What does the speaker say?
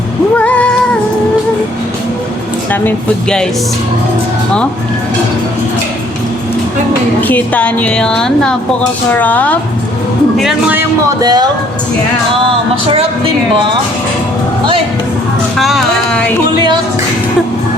Wow! Daming food, guys. Oh? Kita nyo yan? Napakasarap. Tingnan mo nga yung model. Yeah. Oh, masarap din ba? Ay! Hi! Huliak!